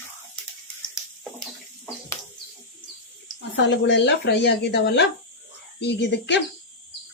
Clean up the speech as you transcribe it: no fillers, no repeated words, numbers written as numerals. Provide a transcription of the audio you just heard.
ಮಸಾಲೆಗಳೆಲ್ಲ fry ಆಗಿದಾವಲ್ಲ, ಈಗ ಇದಕ್ಕೆ.